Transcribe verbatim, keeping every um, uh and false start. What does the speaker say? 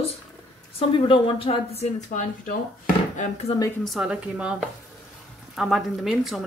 Some people don't want to add this in, it's fine if you don't, um, because I'm making masala keema, I'm adding them in, so I'm